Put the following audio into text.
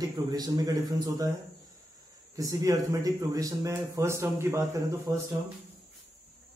Progression में क्या difference होता है। किसी भी अर्थमेटिक प्रोग्रेशन में फर्स्ट टर्म की बात करें तो फर्स्ट टर्म।